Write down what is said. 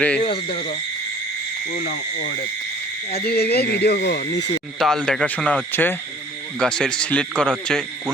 তাল দেখাশোনা হচ্ছে, গাছের সিলেক্ট করা হচ্ছে। কোন।